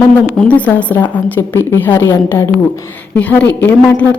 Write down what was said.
సంబంధం ఉంది సహస్ర అని చెప్పి విహారీ అంటాడు. విహారీ ఏం మాట్లాడుతున్నావు?